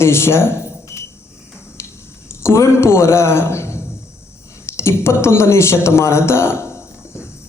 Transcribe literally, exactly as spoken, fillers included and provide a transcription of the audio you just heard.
ದೇಶ ಕುವೆಂಪು ಅವರ ಇಪ್ಪತ್ತೊಂದನೇ ಶತಮಾನದ.